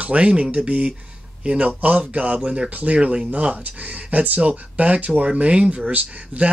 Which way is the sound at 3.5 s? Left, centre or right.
Right.